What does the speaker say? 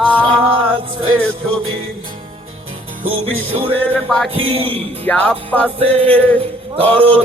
শ্রেষ্ঠ বীর, তুমি সুরের পাখি আব্বাসে।